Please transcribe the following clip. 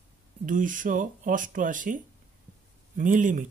288 millimetre.